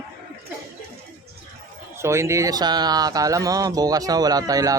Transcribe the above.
So hindi sa nakakaalam, oh, bukas na wala tayong.